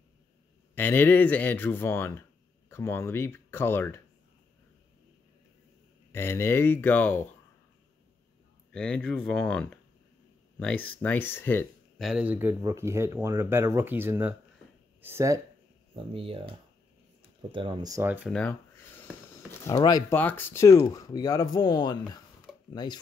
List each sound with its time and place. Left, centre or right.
0.7 s speech: centre
6.1 s speech: centre
8.7 s speech: centre
16.1 s speech: right
18.3 s speech: centre
19.6 s speech: centre